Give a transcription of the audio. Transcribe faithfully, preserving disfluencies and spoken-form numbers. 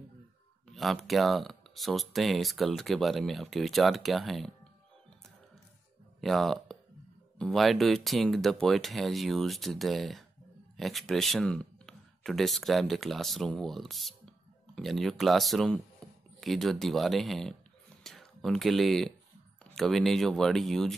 आप क्या सोचते हैं इस कलर के बारे में, आपके विचार क्या हैं? या why do you think the poet has used the expression to describe the classroom walls? यानी जो क्लासरूम की जो दीवारें हैं उनके लिए कवि ने जो वर्ड यूज।